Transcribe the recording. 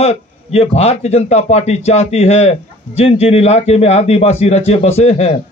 ये भारतीय जनता पार्टी चाहती है जिन जिन इलाके में आदिवासी रचे बसे हैं।